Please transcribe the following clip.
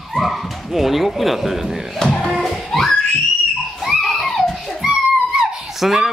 もう鬼ごっこになってるじゃねえ。すねれ。